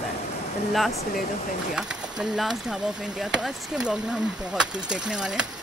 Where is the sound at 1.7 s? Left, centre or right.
Centre.